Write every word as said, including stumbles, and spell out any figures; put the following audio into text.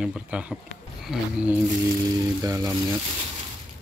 Bertahap. Ini di dalamnya.